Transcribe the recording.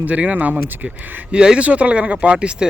జరిగినా నా మంచికే. ఈ 5 సూత్రాలు కనుక పాటిస్తే.